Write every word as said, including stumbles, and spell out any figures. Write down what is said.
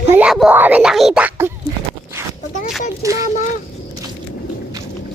Wala po kami nakita. Huwag ka na si Mama.